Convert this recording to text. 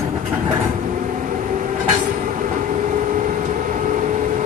(no speech)